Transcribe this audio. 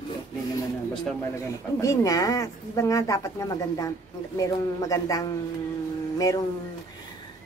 Hindi naman na. Basta mahalaga napapanood. Hindi nga. Di ba nga dapat nga maganda, merong magandang, merong.